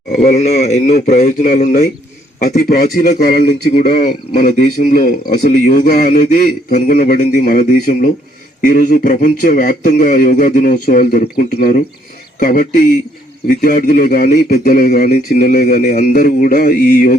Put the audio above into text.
వలన ఎన్నో ప్రయోజనాలు ఉన్నాయి. అతి ప్రాచీన కాలం నుంచి కూడా మన దేశంలో అసలు యోగా అనేది కనుగొనబడింది మన దేశంలో. ఈరోజు ప్రపంచ వ్యాప్తంగా యోగా దినోత్సవాలు జరుపుకుంటున్నారు. కాబట్టి విద్యార్థులే కానీ, పెద్దలే కానీ, చిన్నలే కానీ అందరూ కూడా ఈ యోగా.